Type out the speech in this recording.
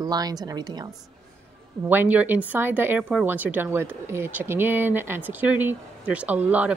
Lines and everything else. When you're inside the airport, once you're done with checking in and security, there's a lot of